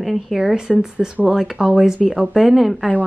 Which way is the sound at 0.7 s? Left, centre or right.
Right.